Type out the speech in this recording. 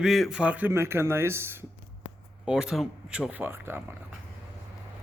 Bir farklı mekandayız. Ortam çok farklı amına.